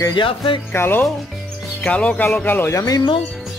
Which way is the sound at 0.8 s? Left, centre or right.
Left.